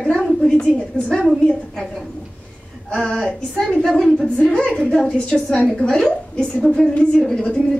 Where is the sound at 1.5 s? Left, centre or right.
Centre.